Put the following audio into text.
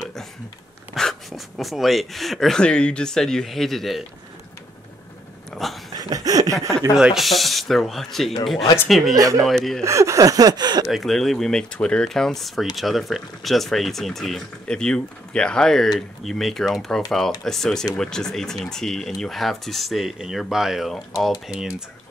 Wait, earlier you just said you hated it. You're like, shh, they're watching. They're watching me, you have no idea. Like literally, we make Twitter accounts for each other for AT&T. If you get hired, you make your own profile associated with just AT&T, and you have to state in your bio all opinions.